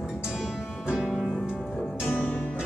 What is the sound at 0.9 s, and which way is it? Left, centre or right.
Music, centre.